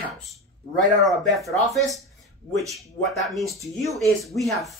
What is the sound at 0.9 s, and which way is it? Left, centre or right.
Speech, centre.